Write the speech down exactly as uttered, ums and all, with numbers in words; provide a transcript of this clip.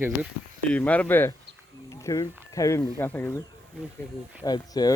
খেজুর কি মারবে? খেজুর খাইবেন নি? কাঁচা খেজুর? আচ্ছা।